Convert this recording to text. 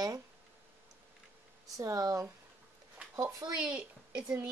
So hopefully it's an